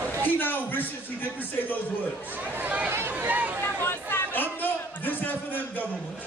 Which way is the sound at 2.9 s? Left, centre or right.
Right.